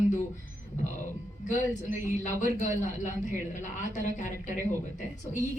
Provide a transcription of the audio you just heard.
ಒಂದು ಗರ್ಲ್ಸ್ ಅಂದ್ರೆ ಈ ಲವರ್ ಗರ್ಲ್ ಅಲ್ಲ ಅಂತ ಹೇಳಿದ್ರಲ್ಲ, ಆ ಥರ ಕ್ಯಾರೆಕ್ಟರೇ ಹೋಗುತ್ತೆ. ಸೊ ಈಗ.